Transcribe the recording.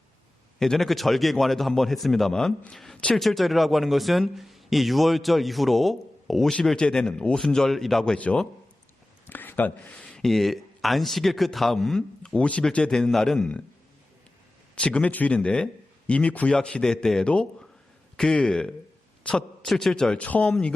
예전에 그 절개관에도 한번 했습니다만 칠칠절이라고 하는 것은 이 유월절 이후로 50일째 되는 오순절이라고 했죠. 그러니까 이 안식일 그 다음 50일째 되는 날은 지금의 주일인데 이미 구약 시대 때에도 그 첫 칠칠절 처음.